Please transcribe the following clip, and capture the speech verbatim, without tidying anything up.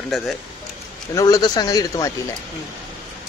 പിന്നെ ഉള്ളത്തെ സംഗതി എടുത്ത് മാറ്റിയില്ലേ?